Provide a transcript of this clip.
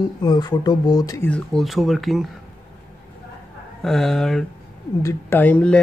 Photobooth is also working. The time